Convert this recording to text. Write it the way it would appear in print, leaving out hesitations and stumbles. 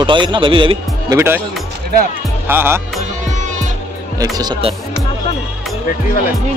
Toy ना, baby baby baby toy. हाँ हाँ, 170।